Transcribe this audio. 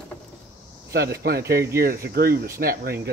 Inside this planetary gear, there's a groove, the snap ring